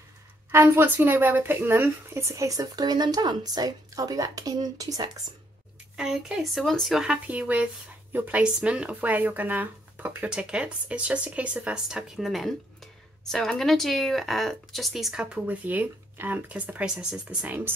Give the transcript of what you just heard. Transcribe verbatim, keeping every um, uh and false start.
And once we know where we're putting them, it's a case of gluing them down. So I'll be back in two secs. Okay, so once you're happy with your placement of where you're gonna pop your tickets, it's just a case of us tucking them in. So I'm gonna do uh, just these couple with you um, because the process is the same.